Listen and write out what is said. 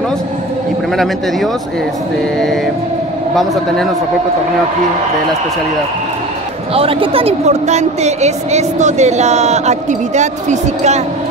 Y primeramente Dios, vamos a tener nuestro propio torneo aquí de la especialidad. Ahora, ¿qué tan importante es esto de la actividad física?